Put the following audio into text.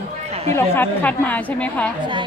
ที่เราคัดมาใช่ไหมคะ ใช่